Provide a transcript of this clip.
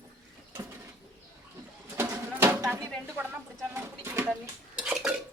தண்ணி 2 குடம் தான் பிடிச்சாலும் பிடிக்கல தண்ணி.